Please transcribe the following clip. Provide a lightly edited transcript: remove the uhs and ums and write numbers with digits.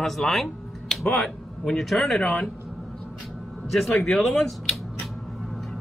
Has line, but when you turn it on, just like the other ones,